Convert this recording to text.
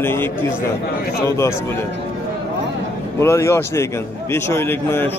200 dan savdosi bo'lyapti. Bular yoshli ekan. 5 oylikmi?